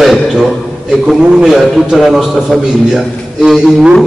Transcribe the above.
È comune a tutta la nostra famiglia e in lui.